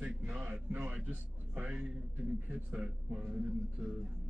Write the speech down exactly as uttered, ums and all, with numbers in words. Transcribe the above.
Think not. No, I just I didn't catch that one. I didn't. Uh,